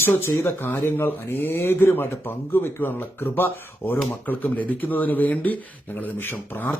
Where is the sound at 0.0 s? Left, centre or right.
Left.